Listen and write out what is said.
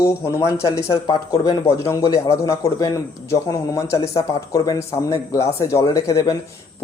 হনুমান চালিসা পাঠ করবেন, বজরংবলী আরাধনা করবেন। যখন হনুমান চালিসা পাঠ করবেন সামনে গ্লাসে জল রেখে দেবেন।